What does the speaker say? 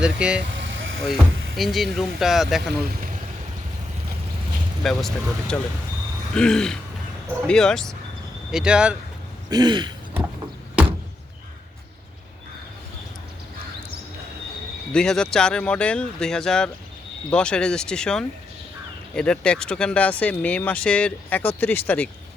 আপনাদেরকে ওই ইঞ্জিন রুমটা দেখানোর ব্যবস্থা করি, চলেন। ভিউয়ার্স, এটার 2004-এর মডেল, 2010-এর রেজিস্ট্রেশন। এটার ট্যাক্স টোকেনটা আছে মে মাসের 31 তারিখ।